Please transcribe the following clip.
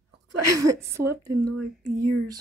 I haven't slept in like years.